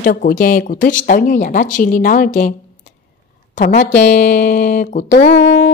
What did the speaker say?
Rau kuv ces kuv twb tsis tau nyuag yam dab tsi li no ces thaum no ces kuv tub.